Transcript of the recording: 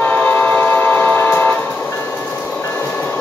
(no speech)